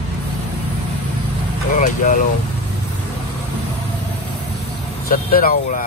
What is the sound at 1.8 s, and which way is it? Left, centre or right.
Speech, left.